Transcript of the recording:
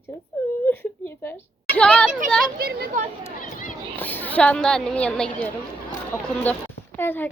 Yeter. Şu anda annemin yanına gidiyorum. Okundu. Evet.